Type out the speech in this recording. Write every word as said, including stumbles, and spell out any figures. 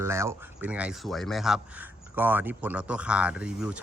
แล้วเป็นไงสวยไหมครับ ก็นิพนธ์ออโต้คาร์รีวิว